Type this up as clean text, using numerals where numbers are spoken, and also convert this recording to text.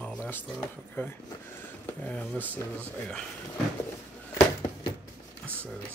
All that stuff, okay. And this is, yeah. This is